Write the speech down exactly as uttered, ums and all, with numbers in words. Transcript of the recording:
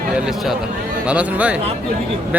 বিয়াল্লিশ চাঁদা। ভালো আছেন ভাই?